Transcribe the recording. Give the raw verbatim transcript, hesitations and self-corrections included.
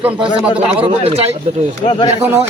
কনফারেন্সের মাধ্যমে আবারও বলতে চাই, এখনো।